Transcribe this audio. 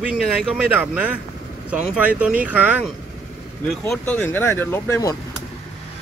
วิ่งยังไงก็ไม่ดับนะสองไฟตัวนี้ค้าง หรือโค้ดตัวอื่นก็ได้เดี๋ยวลบได้หมด